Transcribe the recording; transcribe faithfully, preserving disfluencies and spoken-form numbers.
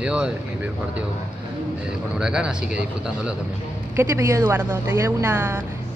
Dio, es mi primer partido eh, con Huracán, así que disfrutándolo también. ¿Qué te pidió Eduardo? ¿Te dio alguna